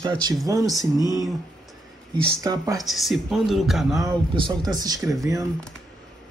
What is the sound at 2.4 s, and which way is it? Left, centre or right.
Speech, centre.